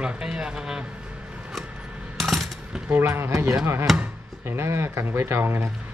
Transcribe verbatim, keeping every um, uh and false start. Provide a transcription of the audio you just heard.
Là cái uh, vô lăng hay gì đó thôi ha, thì nó cần quay tròn này nè.